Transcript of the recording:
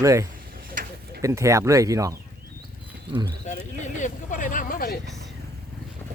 เลย เป็นแถบเลยพี่น้อง แต่อีลี่มันก็บ่ได้น้ำมาบัดนี้